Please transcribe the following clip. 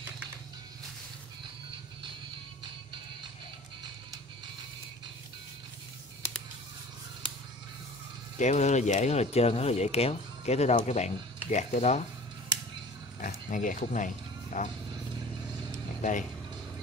Kéo rất là dễ, rất là trơn, rất là dễ kéo. Kéo tới đâu các bạn gạt tới đó. Này gạt khúc này đó, gạt đây.